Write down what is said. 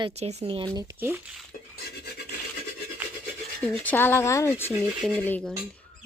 వచ్చేసినాయి అన్నిటికీ. చాలా గానే వచ్చింది పిందులు. ఇగోండి.